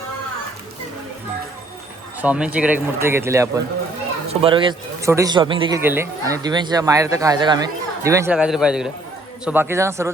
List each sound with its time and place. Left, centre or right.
2.2 s speech: centre